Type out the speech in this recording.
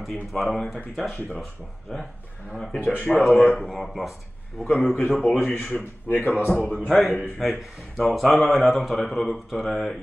Tým tvarom on je taký ťažší trošku, že? No, je ťažší, ale nejakú hmotnosť. V okamihu, keď ho položíš niekam na stôl, tak už hej. No, zaujímavé na tomto reproduktore.